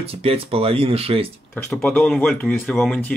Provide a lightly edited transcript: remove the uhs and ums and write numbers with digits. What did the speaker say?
5,5-6. Так что по даунвольту, если вам интересно.